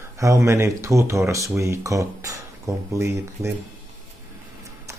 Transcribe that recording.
How many tutors we got completely?